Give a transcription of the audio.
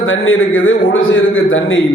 தண்ணி இருக்குது, ஒழு செய்யறதுக்கு தண்ணி.